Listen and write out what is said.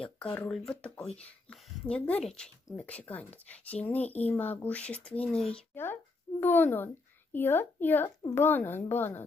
Я король вот такой. Я горячий мексиканец, сильный и могущественный. Я банан. Я банан, банан.